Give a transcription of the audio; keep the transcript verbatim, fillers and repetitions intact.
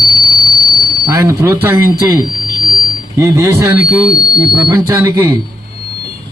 ఆయన ప్రోత్సహించి ఈ దేశానికి, ఈ ప్రపంచానికి.